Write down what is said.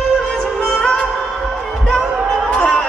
Is mine. Don't know.